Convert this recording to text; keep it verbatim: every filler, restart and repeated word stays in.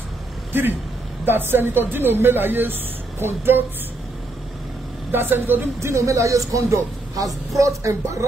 Three, that Senator Dino Melaye's conduct that Senator Dino Melaye's conduct has brought embarrassment.